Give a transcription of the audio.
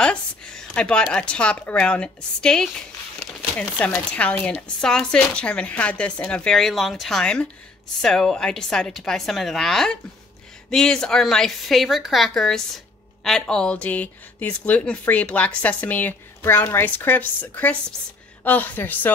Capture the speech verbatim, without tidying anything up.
Us. I bought a top round steak and some Italian sausage. I haven't had this in a very long time, so I decided to buy some of that. These are my favorite crackers at Aldi. These gluten-free black sesame brown rice crisps. Crisps. Oh, they're so